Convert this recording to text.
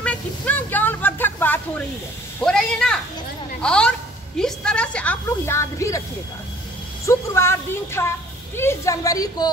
में कितना ज्ञानवर्धक बात हो रही है, हो रही है ना? और इस तरह से आप लोग याद भी रखिएगा। शुक्रवार दिन था, 30 जनवरी को।